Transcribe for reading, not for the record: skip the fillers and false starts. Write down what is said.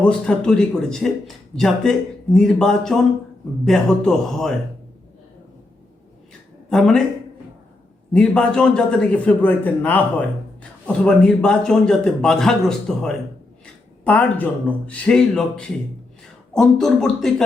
অবস্থা তৈরি করেছে যাতে নির্বাচন ব্যাহত হয়। তার মানে নির্বাচন যাতে নাকি ফেব্রুয়ারিতে না হয় অথবা নির্বাচন যাতে বাধাগ্রস্ত হয়, তার জন্য সেই লক্ষ্যে অন্তর্বর্তীকালীন।